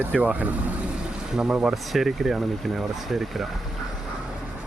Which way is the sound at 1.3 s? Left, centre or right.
Centre.